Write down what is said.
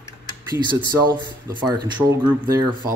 Piece itself, the fire control group there,